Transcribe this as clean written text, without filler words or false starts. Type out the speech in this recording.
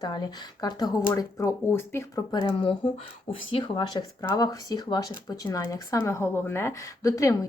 Далі. Карта говорить про успіх, про перемогу у всіх ваших справах, всіх ваших починаннях. Саме головне, дотримуйтесь.